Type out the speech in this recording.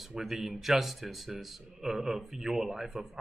With the injustices of your life, of